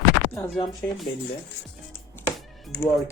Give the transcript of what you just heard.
Yazacağım şey belli. Work.